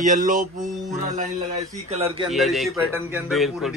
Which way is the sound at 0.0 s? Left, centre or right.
Right.